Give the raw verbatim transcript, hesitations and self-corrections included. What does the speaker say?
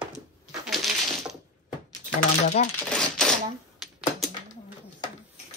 Dalawang joker. Alam.